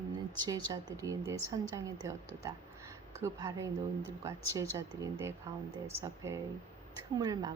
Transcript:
있는 지혜자들이 네 선장이 되었도다. 그 발해의 노인들과 지혜자들이 네 가운데에서 배의 틈을.